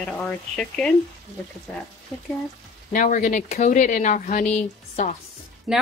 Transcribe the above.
Our chicken. Look at that chicken. Now we're gonna coat it in our honey sauce. Now.